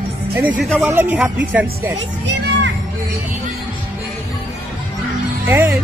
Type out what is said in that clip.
And then she said, well, let me have pizza instead. And